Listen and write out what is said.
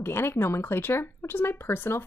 Organic nomenclature, which is my personal